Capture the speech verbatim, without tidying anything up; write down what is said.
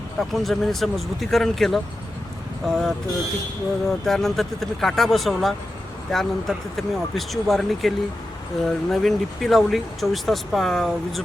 टाकून जमिनीचं मजबूतीकरण केलं. अ, त- ती अ, त्यानंतर तिथे मी काटा बसवला. त्यानंतर तिथे मी ऑफिसची उभारणी केली, अ, नवीन डिप्पी लावली, चोवीस तास पा वीज.